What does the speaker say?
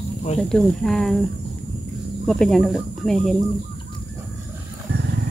โอ้ย สะดุ้งห่าง บ่เป็นหยังดอก แม่เห็น